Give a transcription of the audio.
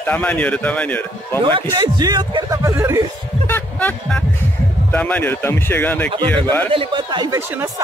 Tá maneiro, tá maneiro. Vamos Não aqui. Acredito que ele tá fazendo isso. Tá maneiro, estamos chegando aqui agora. Ele botar, investir nessa.